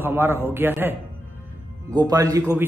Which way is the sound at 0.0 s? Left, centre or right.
Centre.